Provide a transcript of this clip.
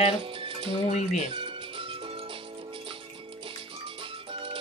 Muy bien.